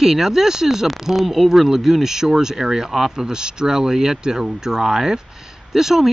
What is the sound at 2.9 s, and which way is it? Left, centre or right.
Speech, centre.